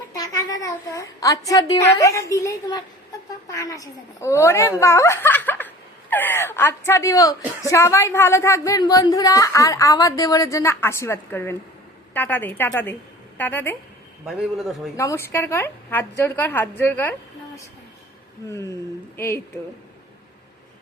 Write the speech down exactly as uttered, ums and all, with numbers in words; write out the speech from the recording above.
টাকাটা দাও তো। আচ্ছা দিব। টাকাটা দিলেই তোমার পা- পান আসে যাবে। ওরে বাবা, আচ্ছা দিব। সবাই ভালো থাকবেন বন্ধুরা, আর আমার দেবরের জন্য আশীর্বাদ করবেন। টাটা দে, টাটা দে, টাটা দে। বাই বাই বলে দাও সবাই। নমস্কার কর, হাত জোর কর, হাত জোর কর। নমস্কার। হুম, এই তো।